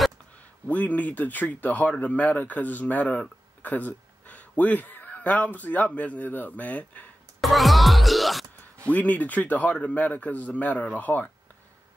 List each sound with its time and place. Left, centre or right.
0.7 s speech: centre
7.3 s music: centre
8.8 s speech: centre